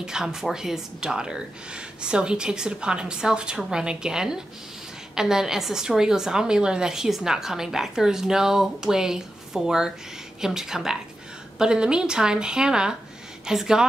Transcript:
Come for his daughter. So he takes it upon himself to run again. And then as the story goes on, we learn that he is not coming back. There is no way for him to come back. But in the meantime, Hannah has gone.